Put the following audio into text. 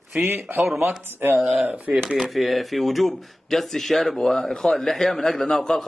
في حرمة في وجوب جس الشارب وإرخاء اللحية، من أجل أنه قال.